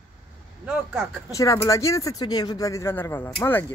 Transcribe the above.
Ну как? Вчера было 11, сегодня я уже 2 ведра нарвала. Молодец.